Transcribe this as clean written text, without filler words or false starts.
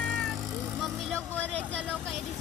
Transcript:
Mummy लोग बोल रहे चलो कहीं।